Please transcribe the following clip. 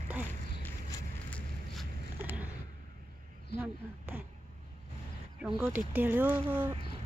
Thay nó thay rong có thì tiêu liu.